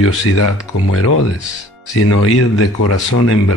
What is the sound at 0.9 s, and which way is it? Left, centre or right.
Speech, left.